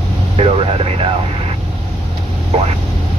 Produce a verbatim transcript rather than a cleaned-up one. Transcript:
Right overhead of me now. One.